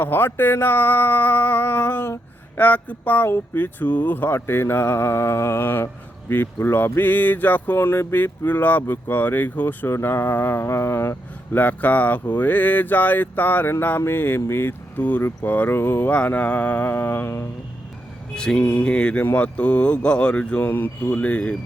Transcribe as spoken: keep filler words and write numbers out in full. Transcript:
হটে না, এক পাও পিছু হটে না। বিপ্লবী যখন বিপ্লব করে ঘোষণা, লেখা হয়ে যায় তার নামে মৃত্যুর পরোয়ানা। সিংহের মতো গর্জন তুলে।